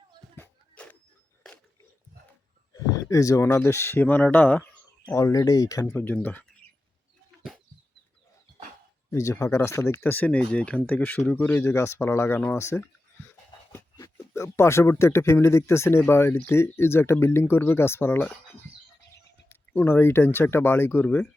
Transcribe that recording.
এই যে ওনাদের সীমানাটা অলরেডি এইখান পর্যন্ত। এই যে ফাঁকা রাস্তা দেখতেছেন, এই যে এখান থেকে শুরু করে এই যে গাছপালা লাগানো আছে। পার্শ্ববর্তী একটা ফ্যামিলি দেখতেছেন, এই বাড়িতে এই যে একটা বিল্ডিং করবে, গাছপালা ওনারা ইটা ইঞ্চি একটা বাড়ি করবে।